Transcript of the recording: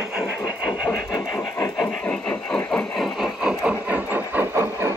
(no speech)